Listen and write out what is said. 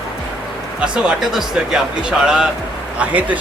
असं वाटत असतं की आपली शाळा आहे तशी.